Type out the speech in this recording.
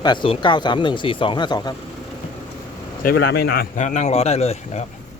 809314252 ครับ ใช้เวลาไม่นานนะนั่งรอได้เลยนะครับ